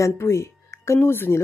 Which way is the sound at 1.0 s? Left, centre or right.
Left.